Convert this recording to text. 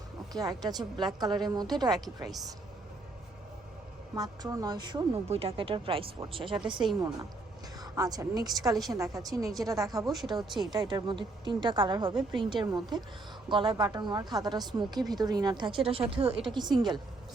ওকে, আরেকটা আছে ব্ল্যাক কালারের মধ্যে, এটা একই প্রাইস, মাত্র 990 টাকা এটার প্রাইস পড়ছে, সাথে সেম ওড়না। আচ্ছা, নেক্সট কালেকশন দেখাচ্ছি। নেক্সট যেটা দেখাবো সেটা হচ্ছে এটা। এটার মধ্যে তিনটা কালার হবে প্রিন্টের মধ্যে, গলায় বাটন ওয়ার্ক, হাতাটা স্মোকি, ভিতরে ইনার থাকছে। এটার সাথে এটা কি সিঙ্গেল?